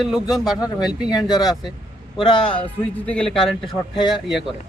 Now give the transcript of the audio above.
লোকজন বাসার helping hand যারা আছে ওরা সুইচ দিতে গেলে কারেন্টে শর্ট খাইয়া ইয়ে করে।